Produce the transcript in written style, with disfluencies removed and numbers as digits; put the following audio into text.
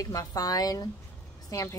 My fine sandpaper.